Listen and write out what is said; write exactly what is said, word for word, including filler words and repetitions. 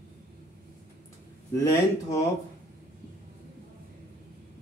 Length of.